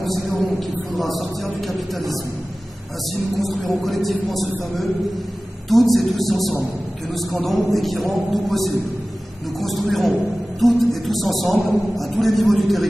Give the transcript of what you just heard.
Considérons qu'il faudra sortir du capitalisme. Ainsi, nous construirons collectivement ce fameux « toutes et tous ensemble » que nous scandons et qui rend tout possible. Nous construirons toutes et tous ensemble, à tous les niveaux du territoire.